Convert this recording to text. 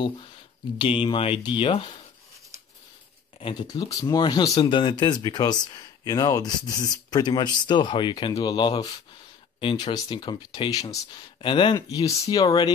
Game idea. And it looks more innocent than it is because, you know, this is pretty much still how you can do a lot of interesting computations. And then you see already.